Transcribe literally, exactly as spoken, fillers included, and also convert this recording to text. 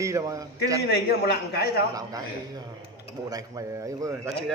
Đi là mà cái ly này như là một lạng cái sao? Lạng cái. Bộ này không phải ấy vừa giá trị.